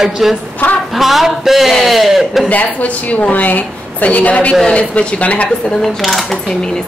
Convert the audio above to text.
Just pop it. Yes, that's what you want. So you're gonna be doing this, but you're gonna have to sit in the jar for 10 minutes.